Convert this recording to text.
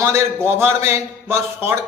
আমাদের গভর্নমেন্ট বা সরকার।